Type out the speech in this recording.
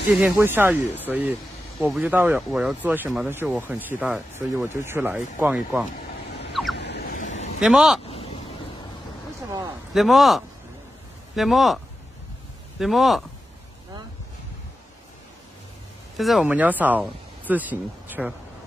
今天会下雨，所以我不知道我要做什么，但是我很期待，所以我就出来逛一逛。联魔，为什么？联魔，联魔，联魔。啊！现在我们要扫自行车。